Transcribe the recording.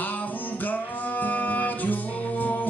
I will guard your.